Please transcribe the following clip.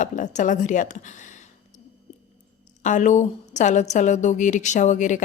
आपला, चला घरी आता. आलो चालत चालत दोघी, रिक्षा वगैरे.